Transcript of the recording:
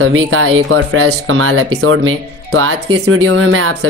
सभी का एक और फ्रेश कमाल एपिसोड में। तो आज की इस वीडियो में मैं आप सभी